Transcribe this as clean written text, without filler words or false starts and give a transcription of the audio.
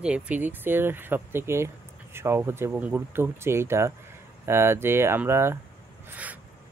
যে ফিজিক্সের সবথেকে সহজ এবং গুরুত্ব হচ্ছে এইটা যে আমরা।